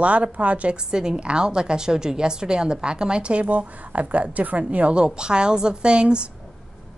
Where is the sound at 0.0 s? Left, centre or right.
Right.